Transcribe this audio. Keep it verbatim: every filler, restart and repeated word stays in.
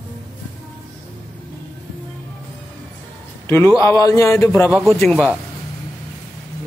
Dulu awalnya itu berapa kucing, Pak?